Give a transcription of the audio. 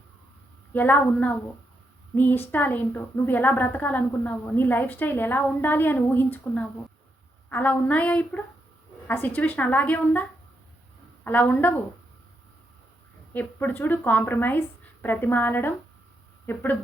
ఎలా ఉన్నావో, నీ ఇష్టాలేంటో, నువ్వు ఎలా బ్రతకాలనుకున్నావో, నీ లైఫ్ స్టైల్ ఎలా ఉండాలి అని ఊహించుకున్నావో అలా ఉన్నాయా ఇప్పుడు? ఆ సిచ్యువేషన్ అలాగే ఉందా? అలా ఉండవు. ఎప్పుడు చూడు కాంప్రమైజ్, ప్రతిమాలడం, ఎప్పుడు.